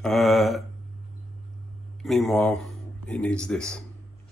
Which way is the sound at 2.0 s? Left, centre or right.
Centre.